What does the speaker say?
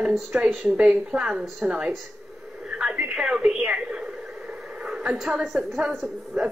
Demonstration being planned tonight? I did hear of it, yes. And tell us.